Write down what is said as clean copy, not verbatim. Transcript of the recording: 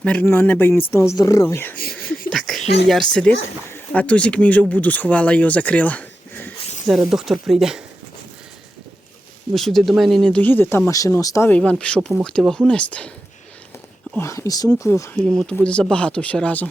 Мирного неба і міцного здоров'я. Так, мій яр сидить, а тузик мій вже в буду сховала, його закрила. Зараз доктор прийде. Бо сюди до мене не доїде, там машину оставив, Іван пішов допомогти вагу нести. О, і сумкою йому то буде забагато все разом.